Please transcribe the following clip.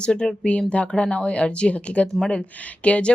Inspector PM ધાખડાનાઓએ અરજી હકીકત મળેલ કે અજબ.